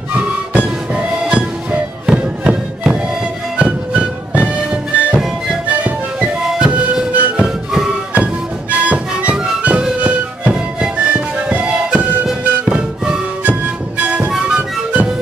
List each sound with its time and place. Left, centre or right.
0.1 s music: centre
14.3 s flute: centre